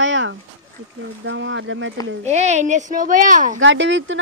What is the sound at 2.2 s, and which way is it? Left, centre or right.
Speech, right.